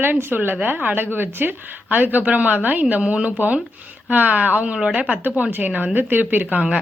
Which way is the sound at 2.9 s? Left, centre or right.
Right.